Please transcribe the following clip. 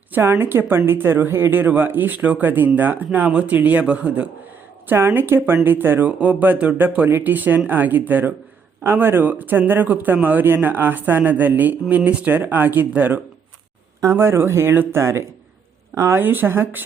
ಚಾಣಕ್ಯ ಪಂಡಿತರು ಹೇಳಿರುವ ಈ ಶ್ಲೋಕದಿಂದ ನಾವು ತಿಳಿಯಬಹುದು. ಚಾಣಕ್ಯ ಪಂಡಿತರು ಒಬ್ಬ ದೊಡ್ಡ ಪೊಲಿಟಿಷಿಯನ್ ಆಗಿದ್ದರು. ಅವರು ಚಂದ್ರಗುಪ್ತ ಮೌರ್ಯನ ಆಸ್ಥಾನದಲ್ಲಿ ಮಿನಿಸ್ಟರ್ ಆಗಿದ್ದರು. ಅವರು ಹೇಳುತ್ತಾರೆ, ಆಯುಷಃ.